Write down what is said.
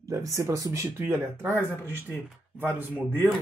Deve ser para substituir ali atrás, né? Para a gente ter vários modelos.